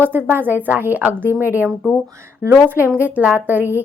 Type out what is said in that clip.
व्यवस्थित भाजायचं आहे. अगदी medium to low flame घेतला तरीही.